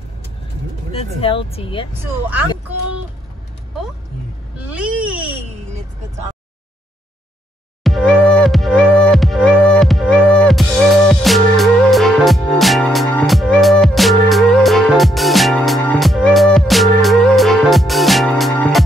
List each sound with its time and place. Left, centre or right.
0.9 s speech: centre
4.7 s baby cry: centre
7.8 s music: centre